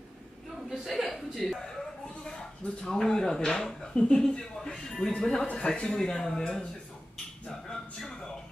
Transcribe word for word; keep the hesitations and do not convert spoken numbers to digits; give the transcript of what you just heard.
좀 이렇게 세게, 그치? 너 장후이라더라? 우리 집에 해봤자 갈치구이라면은. 자, 그럼 지금부터.